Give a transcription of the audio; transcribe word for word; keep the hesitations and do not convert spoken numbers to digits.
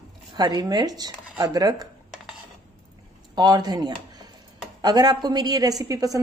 हरी मिर्च, अदरक और धनिया। अगर आपको मेरी ये रेसिपी पसंद